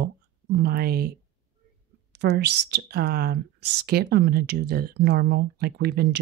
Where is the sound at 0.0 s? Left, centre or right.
Right.